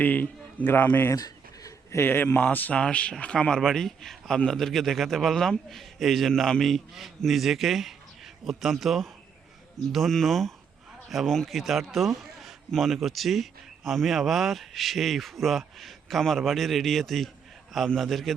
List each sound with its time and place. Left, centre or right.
0.0 s a man's voice: left; by 9.0 s centre
10.1 s a man's voice: centre